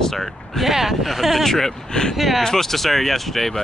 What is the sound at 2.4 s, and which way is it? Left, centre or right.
Speech, centre.